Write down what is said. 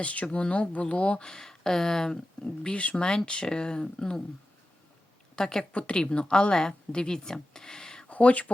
Щоб воно було більш-менш ну, так, як потрібно. Але дивіться, хоч